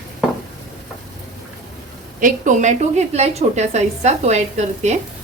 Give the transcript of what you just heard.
एक टोमॅटो घेतलाय छोट्या साईजचा, तो ॲड करते.